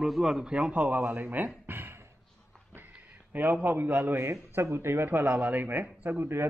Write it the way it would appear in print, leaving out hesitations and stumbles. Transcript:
လို့သူကသူဖျောင်းဖောက်သွားပါလိမ့်မယ်။ဖျောင်းဖောက်ပြီးသွားလို့ရင်စက္ကူတရွက်ထွက်လာပါလိမ့်မယ်။စက္ကူတရွက်။